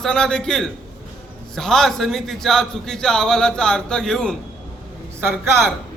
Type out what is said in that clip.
असताना देखील झा समितीच्या चुकीच्या अहवालाचा अर्थ घेऊन सरकार.